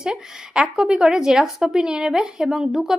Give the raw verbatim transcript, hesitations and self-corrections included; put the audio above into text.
এক কপি করে xerox copy নিয়ে নেবে এবং দু কপি।